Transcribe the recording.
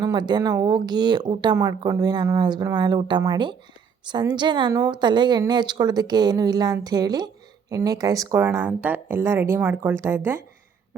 ಮಧ್ಯಾಹ್ನ ಹೋಗಿ ಊಟ ಮಾಡ್ಕೊಂಡ್ವಿ. ನಾನು ನನ್ನ ಹಸ್ಬೆಂಡ್ ಮನೇಲಿ ಊಟ ಮಾಡಿ, ಸಂಜೆ ನಾನು ತಲೆಗೆ ಎಣ್ಣೆ ಹಚ್ಕೊಳ್ಳೋದಕ್ಕೆ ಏನೂ ಇಲ್ಲ ಅಂಥೇಳಿ ಎಣ್ಣೆ ಕಾಯಿಸ್ಕೊಳ್ಳೋಣ ಅಂತ ಎಲ್ಲ ರೆಡಿ ಮಾಡ್ಕೊಳ್ತಾ ಇದ್ದೆ.